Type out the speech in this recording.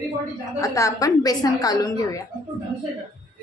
आता आपण बेसन कालवून घेऊया.